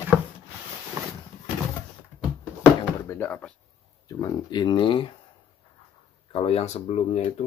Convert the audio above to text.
Yang berbeda apa? Cuman ini, kalau yang sebelumnya itu